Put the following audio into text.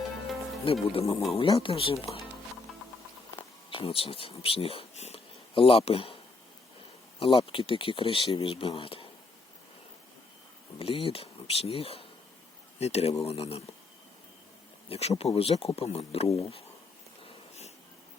Не будемо ми гуляти взимку. Оце об сніг. Лапи. Лапки такі красиві збивати. Об лід, об сніг. Не треба воно нам. Якщо повезе, купимо дров.